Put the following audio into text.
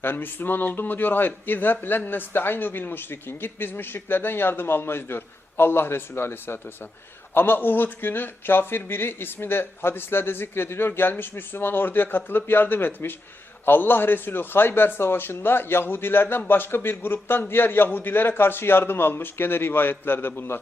Yani Müslüman oldun mu diyor, hayır. İzheb len nesta'inu bil müşrikin. Git biz müşriklerden yardım almayız diyor Allah Resulü Aleyhisselatü Vesselam. Ama Uhud günü kafir biri, ismi de hadislerde zikrediliyor, gelmiş Müslüman orduya katılıp yardım etmiş. Allah Resulü Hayber Savaşı'nda Yahudilerden başka bir gruptan diğer Yahudilere karşı yardım almış. Gene rivayetlerde bunlar.